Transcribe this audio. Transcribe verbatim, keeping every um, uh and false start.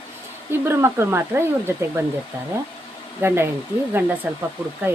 ಇಬ್ಬರು ಮಕ್ಕಳು ಮಾತ್ರ ಇವ್ರ ಜೊತೆಗೆ ಬಂದಿರ್ತಾರೆ, ಗಂಡ ಹೆಂಡತಿ. ಗಂಡ ಸ್ವಲ್ಪ ಕುಡ್ಕ.